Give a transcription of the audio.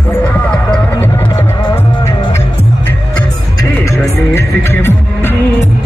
गणेश के मम्मी।